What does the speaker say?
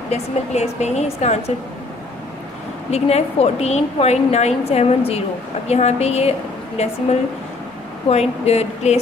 Decimal place में ही इसका answer लिखना है 14.970। अब यहाँ पे ये decimal point place.